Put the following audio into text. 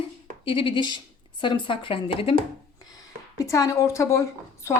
İri bir diş sarımsak rendeledim. Bir tane orta boy soğan.